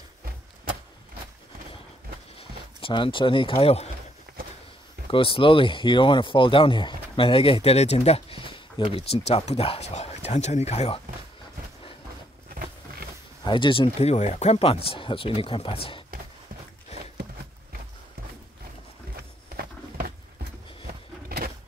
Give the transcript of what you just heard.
천천히 가요. Go slowly. You don't want to fall down here. 만약에 떨어진다, 여기 진짜 아프다. So, 천천히 가요. 아이제 좀 필요해요. Crampons. That's what you need, crampons.